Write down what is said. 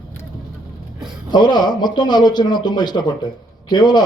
ಅವರ ಮತ್ತೊಂದು ಆಲೋಚನೆ ನಾನು ತುಂಬ ಇಷ್ಟಪಟ್ಟೆ. ಕೇವಲ.